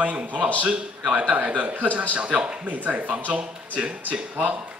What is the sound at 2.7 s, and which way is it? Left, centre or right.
A man's voice, right.